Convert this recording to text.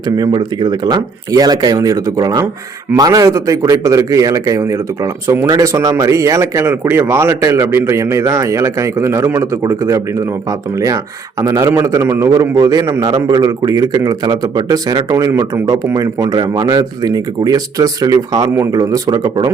மேம்படுத்திக்கிறதுக்கெல்லாம் ஏலக்காய் வந்து எடுத்துக்கொள்ளலாம். மன அழுத்தத்தை குறைப்பதற்கு ஏலக்காய் வந்து எடுத்துக்கொள்ளலாம். ஸோ முன்னாடியே சொன்ன மாதிரி ஏலக்காயில் இருக்கக்கூடிய வாலட்டைல் அப்படின்ற எண்ணெய் தான் ஏலக்காய்க்கு வந்து நறுமணத்தை கொடுக்குது அப்படின்னு நம்ம பார்த்தோம் இல்லையா? அந்த நறுமணத்தை நம்ம நுகரும் போதே நம் நரம்புகள் இருக்கக்கூடிய இறுக்கங்கள் தளர்த்தப்பட்டு செரட்டோனின் மற்றும் டோபமைன் போன்ற மன அழுத்தத்தை நீக்கக்கூடிய ஸ்ட்ரெஸ் ரிலீஃப் ஹார்மோன்கள் வந்து சுரக்கப்படும்.